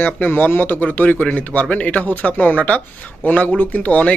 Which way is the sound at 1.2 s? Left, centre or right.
Left.